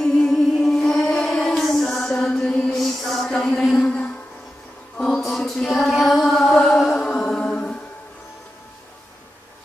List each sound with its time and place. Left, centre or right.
0.0 s music: centre
2.7 s music: centre
5.2 s mantra: centre
6.5 s music: centre
6.8 s music: centre